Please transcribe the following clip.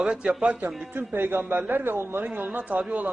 Davet yaparken bütün peygamberler ve onların yoluna tabi olan.